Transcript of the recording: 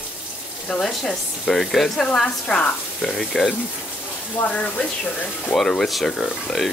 Delicious. Very good. Good to the last drop. Very good. Water with sugar. Water with sugar. There you